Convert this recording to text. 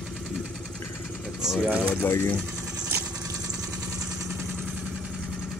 Let's see. Lagi.